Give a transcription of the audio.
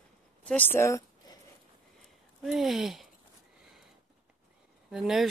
Testo. Hey. De neus.